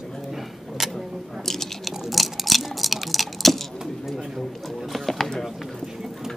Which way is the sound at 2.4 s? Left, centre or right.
Centre.